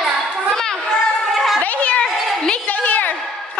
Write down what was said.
Come on. They here. Neek, they here. Come